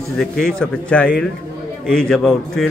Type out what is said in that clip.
This is a case of a child age about 12.